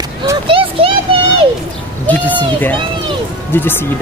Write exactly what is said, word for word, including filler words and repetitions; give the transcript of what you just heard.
There's candy! Did you see that? Did you see